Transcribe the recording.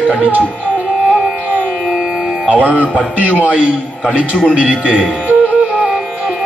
കടിച്ചു. അവൾ പട്ടിയുമായി കളിച്ചുകൊണ്ടിരിക്കെ.